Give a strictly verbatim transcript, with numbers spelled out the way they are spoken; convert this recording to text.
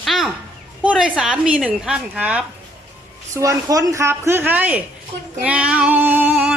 อ้าว ผู้โดยสารมีหนึ่งท่านครับ ส่วนคนขับคือใคร เงา